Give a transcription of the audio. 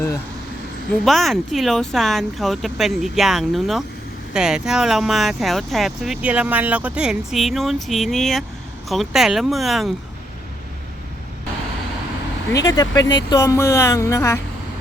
หมู่บ้านที่โลซานเขาจะเป็นอีกอย่างหนึ่งเนาะแต่ถ้าเรามาแถวแถบสวิตเยอรมันเราก็จะเห็นสีนู้นสีนี้ของแต่ละเมือง อันนี้ก็จะเป็นในตัวเมืองนะคะ